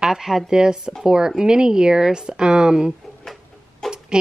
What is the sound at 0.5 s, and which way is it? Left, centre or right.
Speech, centre.